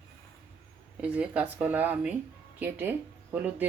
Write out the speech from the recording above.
এই যে কাঁচকলা আমি কেটে হলুদ দিয়ে।